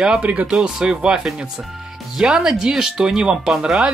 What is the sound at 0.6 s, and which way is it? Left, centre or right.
Speech, centre.